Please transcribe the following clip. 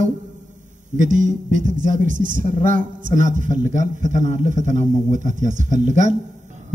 እንግዲህ ቤተ እግዚአብሔር ሲሰራ ጽናት ይፈልጋል። ፈተና አለ። ፈተናውን መወጣት ያስፈልጋል።